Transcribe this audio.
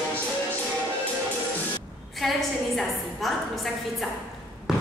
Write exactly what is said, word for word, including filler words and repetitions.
חלק שני זה ה C part, אני עושה קפיצה.